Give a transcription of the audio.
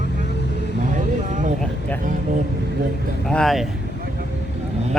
หมายเลข16อานนท์วงจันทร์ ไป